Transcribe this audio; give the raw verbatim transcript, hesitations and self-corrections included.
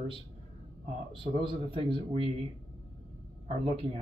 Uh, so those are the things that we are looking at.